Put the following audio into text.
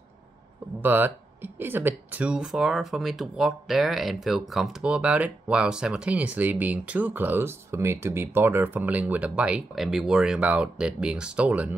But it's a bit too far for me to walk there and feel comfortable about it, while simultaneously being too close for me to be bothered fumbling with a bike and be worrying about it being stolen.